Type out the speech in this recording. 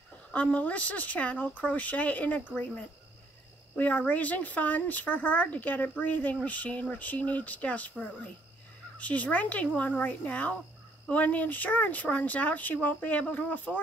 On Melissa's channel, Crochet in Agreement. We are raising funds for her to get a breathing machine, which she needs desperately. She's renting one right now, but when the insurance runs out, she won't be able to afford